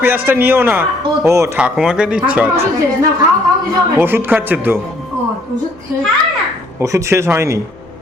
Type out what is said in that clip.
পেঁয়াজটা নিও না। ও ঠাকুমাকে দিচ্ছ? আচ্ছা। না, খাও খাও, কিছু হবে না। ওষুধ খাচ্ছে তো। ও ওষুধ খেয়ে ওষুধ শেষ হয়নি।